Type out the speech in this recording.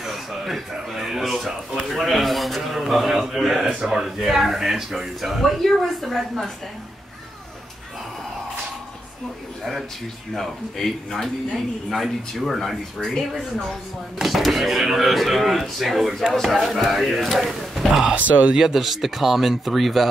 That's tough. Yeah, that's the hardest. Yeah, when your hands go, you're done. What year was the red Mustang? Is that a two? No, 8, 90, 92 or 93? It was an old one. Single exhaust out the back. So you have the common 3-valve.